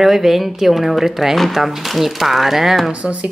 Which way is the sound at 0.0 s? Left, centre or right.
Centre.